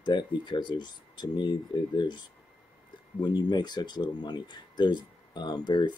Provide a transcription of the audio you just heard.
Debt because there's, to me, there's, when you make such little money, there's very